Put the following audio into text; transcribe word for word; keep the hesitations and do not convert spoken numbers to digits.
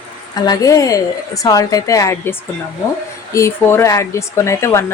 అలాగే సాల్ట్ అయితే యాడ్ చేసుకున్నాము. ఈ ఫోర్ యాడ్ చేసుకొని అయితే వన్.